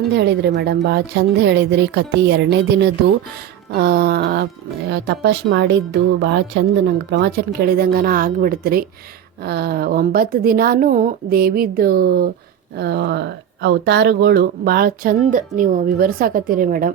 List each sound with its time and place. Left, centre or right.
0.1 s speech: right
3.8 s speech: right